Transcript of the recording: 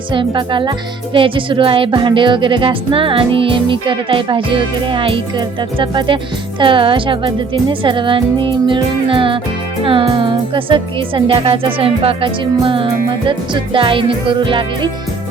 स्वयंपाकाला. प्रियाची सुरू आहे भांडे वगैरे घासणं आणि मी करत आहे भाजी वगैरे, आई करतात चपात्या. तर अशा पद्धतीने सर्वांनी मिळून कसं की संध्याकाळच्या स्वयंपाकाची मदतसुद्धा आईने करू लागली.